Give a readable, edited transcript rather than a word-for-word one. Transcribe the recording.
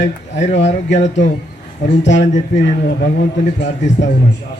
ఆయుర ఆరోగ్యాలతో మరి ఉంచాలని చెప్పి నేను భగవంతుని ప్రార్థిస్తా ఉన్నాను.